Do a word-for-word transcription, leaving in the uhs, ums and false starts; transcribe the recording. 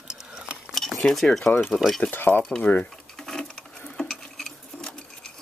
You can't see her colors, but like the top of her.